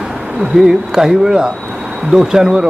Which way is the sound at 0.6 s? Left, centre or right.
Centre.